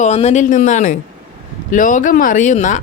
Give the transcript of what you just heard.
തോന്നലിൽ നിന്നാണ്. ലോകമറിയുന്ന.